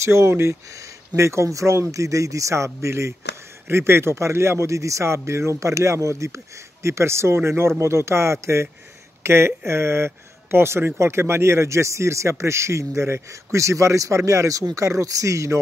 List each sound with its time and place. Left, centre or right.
0.0 s a man's voice: right